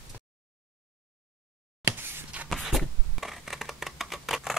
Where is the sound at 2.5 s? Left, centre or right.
Centre.